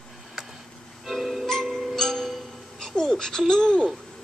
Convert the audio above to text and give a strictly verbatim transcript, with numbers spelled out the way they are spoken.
Oh, hello.